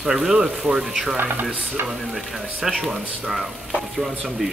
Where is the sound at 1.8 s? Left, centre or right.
Right.